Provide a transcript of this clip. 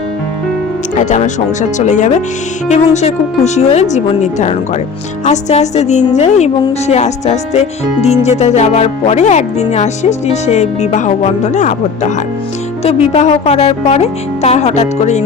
এটা আমার সংসার চলে যাবে এবং সে খুব খুশি হয়ে জীবন নির্ধারণ করে। আস্তে আস্তে দিন যায় এবং সে আস্তে আস্তে দিন যেতে যাওয়ার পরে একদিন আসে যে সে বিবাহ বন্ধনে আবদ্ধ হয়। তো বিবাহ করার পরে তার হঠাৎ করে।